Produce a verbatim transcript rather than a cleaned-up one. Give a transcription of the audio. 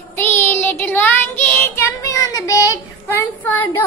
Three little monkeys jumping on the bed, one for.